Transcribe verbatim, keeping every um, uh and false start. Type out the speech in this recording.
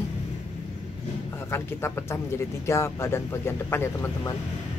Akan kita pecah menjadi tiga badan bagian depan ya teman-teman.